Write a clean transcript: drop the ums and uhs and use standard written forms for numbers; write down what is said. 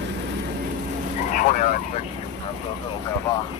29 6,